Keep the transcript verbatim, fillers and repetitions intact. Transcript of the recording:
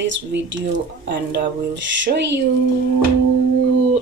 This video and I will show you.